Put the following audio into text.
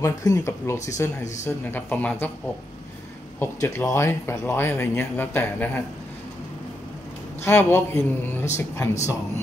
มันขึ้นอยู่กับ low season high season นะครับ ประมาณสัก6 700 800อะไรเงี้ย แล้วแต่นะฮะ ค่า walk in รู้สึก1,200